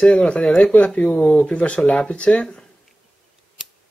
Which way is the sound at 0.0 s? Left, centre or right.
Left.